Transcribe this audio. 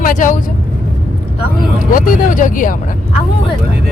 માં જવું છે? ગોતી દઉં જગ્યા હમણાં. આ હું?